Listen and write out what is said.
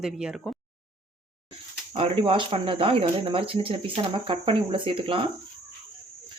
உதவியாக இருக்கும். Already wash பண்ணதான். இதை வந்து இந்த மாதிரி சின்ன சின்ன பீஸாக நம்ம கட் பண்ணி உள்ளே சேர்த்துக்கலாம்.